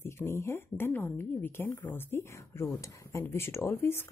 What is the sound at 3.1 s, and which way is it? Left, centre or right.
Speech, left.